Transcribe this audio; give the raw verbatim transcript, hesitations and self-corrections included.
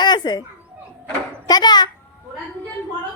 আছে, টাটা।